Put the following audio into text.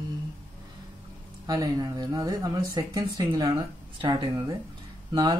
ആ ലൈനാണ് വരുന്നത്. അത് നമ്മൾ സെക്കൻഡ് സ്ട്രിങ്ങിലാണ് സ്റ്റാർട്ട് ചെയ്യുന്നത്.